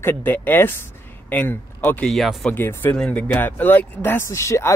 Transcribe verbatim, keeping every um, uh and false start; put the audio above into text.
At the S and okay, yeah, forget filling the gap. Like, that's the shit. I